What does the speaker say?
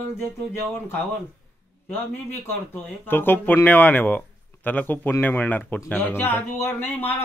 देतो जेवण खावण, तेव्हा मी बी करतो एक. तो खूप पुण्यवान आहे भाऊ, त्याला खूप पुण्य मिळणार पुतण्याला याच्या तुमच्या. अगोदर नाही मला.